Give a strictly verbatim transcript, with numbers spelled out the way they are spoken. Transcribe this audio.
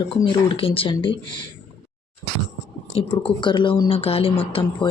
వరకు మీరు ఉడికించండి. ఇప్పుడు కుక్కర్లో ఉన్న గాలి మొత్తం పోయి.